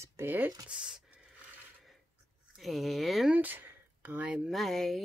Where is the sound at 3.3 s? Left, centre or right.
Right.